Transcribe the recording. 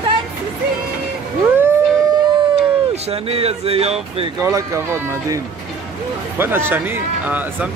שני, איזה יופי, כל הכבוד, מדהים. בוא'נה, שני, שמתי.